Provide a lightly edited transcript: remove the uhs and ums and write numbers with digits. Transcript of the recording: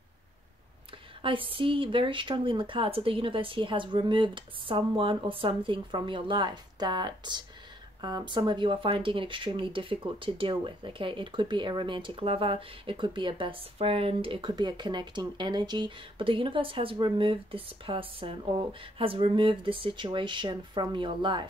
I see very strongly in the cards that the universe here has removed someone or something from your life that some of you are finding it extremely difficult to deal with, okay? It could be a romantic lover, it could be a best friend, it could be a connecting energy, but the universe has removed this person or has removed this situation from your life.